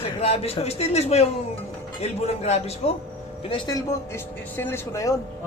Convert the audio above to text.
Sa grabis ko. Stainless mo yung elbow ng grabis ko? Pina-stainless ko na yon.